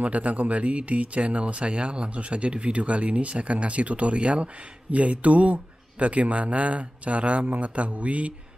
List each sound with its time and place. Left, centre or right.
0.0 s speech: right